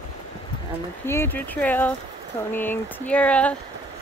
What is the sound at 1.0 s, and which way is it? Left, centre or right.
Speech, centre.